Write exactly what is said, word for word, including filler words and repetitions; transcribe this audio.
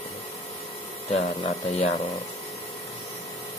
Dan ada yang.